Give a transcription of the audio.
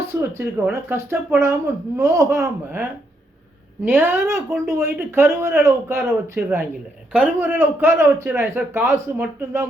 காசு வச்சுருக்கவனை கஷ்டப்படாமல் நோகாமல் நேராக கொண்டு போயிட்டு கருவறையில் உட்கார வச்சிடுறாங்களே, கருவறையில் உட்கார வச்சிடறாங்க சார். காசு மட்டும்தான்.